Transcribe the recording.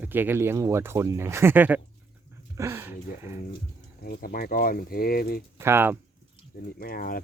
แกก็เลี้ยงวัวทนนะ เยอะๆมันถ้าสมัยก่อนมันเทพี่ ครับ เดี๋ยวนี้ไม่เอาแล้ว